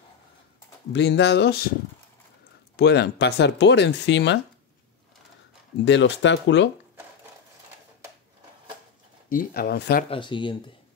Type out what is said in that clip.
blindados puedan pasar por encima del obstáculo y avanzar al siguiente.